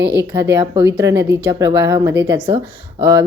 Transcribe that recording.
एखाद्या पवित्र नदीच्या प्रवाहामध्ये त्याचं.